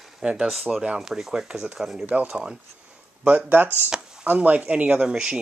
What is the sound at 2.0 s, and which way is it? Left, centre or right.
Speech, right.